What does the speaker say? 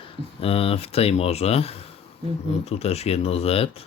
W tej może. Tu też jedno Z.